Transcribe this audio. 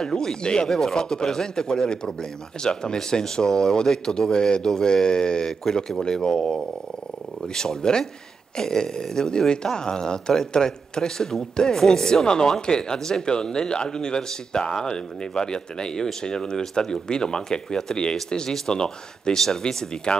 Lui dentro. Io avevo fatto presente qual era il problema. Esattamente. Nel senso, avevo detto dove quello che volevo risolvere e devo dire la verità, tre sedute. Funzionano anche, ad esempio, all'università, nei vari atenei, io insegno all'Università di Urbino, ma anche qui a Trieste, esistono dei servizi di